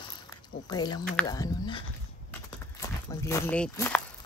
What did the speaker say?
Okay lang mag-ano na. Magli-late na.